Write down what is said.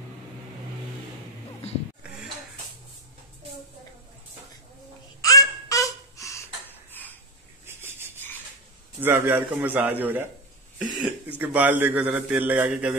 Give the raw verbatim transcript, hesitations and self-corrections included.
ज़ावियार का मसाज हो रहा है, इसके बाल देखो जरा तेल लगा के कैसे।